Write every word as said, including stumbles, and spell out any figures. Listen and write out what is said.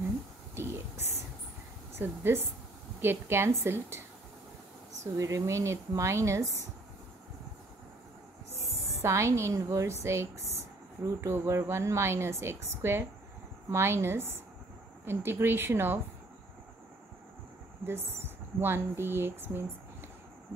Dx. So this get cancelled, so we remain it minus sine inverse x root over one minus x square minus integration of this one dx, means.